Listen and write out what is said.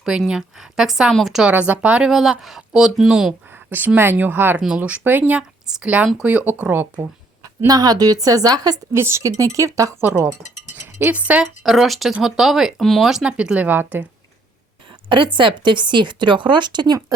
Лушпиння. Так само вчора запарювала одну жменю гарну лушпиння склянкою окропу. Нагадую, це захист від шкідників та хвороб. І все, розчин готовий, можна підливати. Рецепти всіх трьох розчинів.